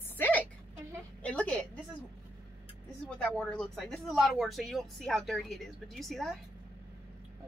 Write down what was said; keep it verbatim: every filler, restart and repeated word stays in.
Sick. Mm-hmm. And look at this is this is what that water looks like. This is a lot of water, so you don't see how dirty it is. But do you see that?